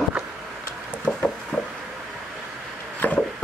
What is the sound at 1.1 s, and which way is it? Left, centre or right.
Wood, centre.